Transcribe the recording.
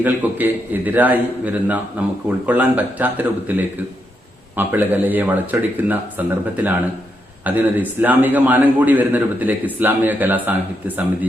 ൾക്കൊക്കെ എതിരായി വരുന്ന, നമുക്ക് ഉൾക്കൊള്ളാൻ പറ്റാത്ത രൂപത്തിലേക്ക് മാപ്പിള കലയെ വളച്ചൊടിക്കുന്ന സന്ദർഭത്തിലാണ് അതിനൊരു ഇസ്ലാമിക മാനം കൂടി വരുന്ന രൂപത്തിലേക്ക് ഇസ്ലാമിക കലാസാഹിത്യ സമിതി.